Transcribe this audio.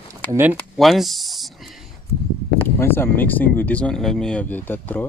And then once I'm mixing with this one, let me have that throw.